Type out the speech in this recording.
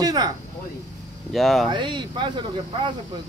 Ya. Ahí pase lo que pase, pues.